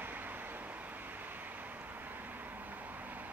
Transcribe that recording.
(no speech)